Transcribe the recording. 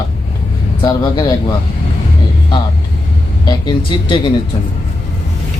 4 ভাগের 1 ভাগ, 8, 1 ইঞ্চি টেকিনের জন্য।